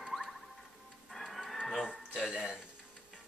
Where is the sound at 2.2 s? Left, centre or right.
Right.